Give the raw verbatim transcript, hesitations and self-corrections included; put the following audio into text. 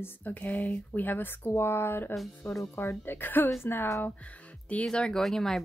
Okay, we have a squad of photo card decos now. These aren't going in my